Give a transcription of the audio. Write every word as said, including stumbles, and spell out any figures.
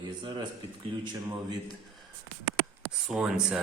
І зараз підключимо від сонця.